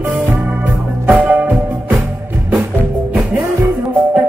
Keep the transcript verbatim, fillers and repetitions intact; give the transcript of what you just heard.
Я видел.